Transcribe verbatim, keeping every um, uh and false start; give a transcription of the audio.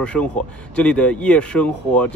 生活，这里的夜生活。